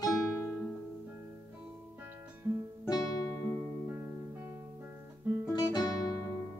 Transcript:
(no speech)